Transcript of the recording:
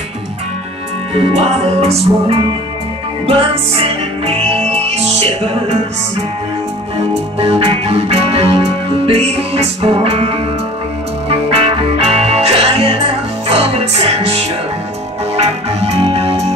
The water's warm, but sending me shivers. The baby's born, crying out for attention.